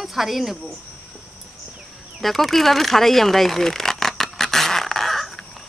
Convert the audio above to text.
ছাড়িয়ে নেব। দেখো কিভাবে ছাড়াই আমরা এই যে।